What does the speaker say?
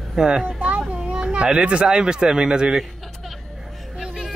Ja. Ja, dit is de eindbestemming natuurlijk.